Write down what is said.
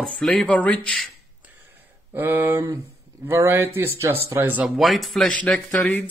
Flavor-rich varieties, just try the white flesh nectarines.